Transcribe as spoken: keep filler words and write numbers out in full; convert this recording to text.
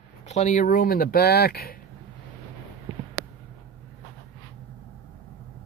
Plenty of room in the back.